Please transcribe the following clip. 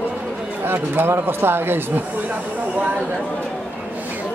ढुङ्गाबाट कस्तो आयो क्या यसमा।